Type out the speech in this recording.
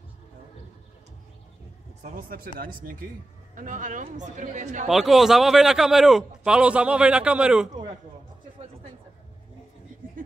Slavnostné předání směnky? Ano, musí proběhnout. Palko, zamávej na kameru! Palo, zamávej na kameru! Přesvací stanice.